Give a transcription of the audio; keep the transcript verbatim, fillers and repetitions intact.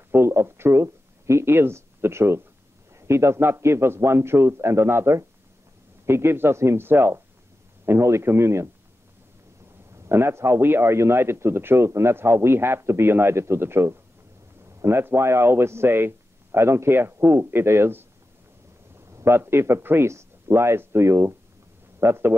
Full of truth. He is the truth. He does not give us one truth and another. He gives us himself in Holy Communion. And that's how we are united to the truth, and that's how we have to be united to the truth. And that's why I always say, I don't care who it is, but if a priest lies to you, that's the